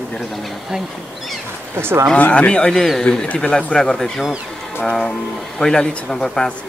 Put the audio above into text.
धेरै धन्यवाद। Thank you. हामी अहिले यति बेला कुरा गर्दै थियौँ कैलाली क्षेत्र नम्बर 5।